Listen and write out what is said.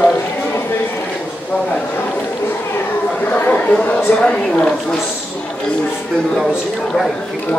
Quadradinho. Aqui tá faltando uns araminhos, uns penduralzinhos, vai, fica um.